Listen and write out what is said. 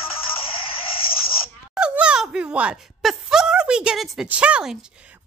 Hello, everyone. Before we get into the challenge,